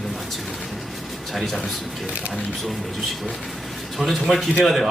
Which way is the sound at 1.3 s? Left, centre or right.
Centre.